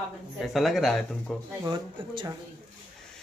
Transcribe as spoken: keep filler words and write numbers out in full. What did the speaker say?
कैसा लग रहा है तुमको? बहुत अच्छा।